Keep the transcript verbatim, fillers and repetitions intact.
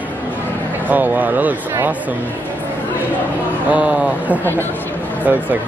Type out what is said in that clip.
Oh wow, that looks awesome. Oh, that looks like